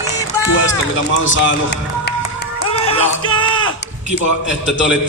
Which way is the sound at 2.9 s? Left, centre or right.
Centre.